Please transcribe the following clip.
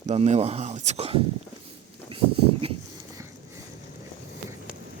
Данила Галицького.